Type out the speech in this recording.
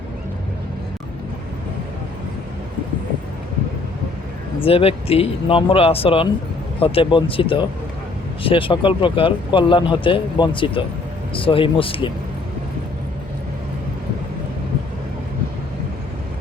যে ব্যক্তি নম্র আচরণ হতে বঞ্চিত, সে সকল প্রকার কল্যাণ হতে বঞ্চিত। সহিহ মুসলিম।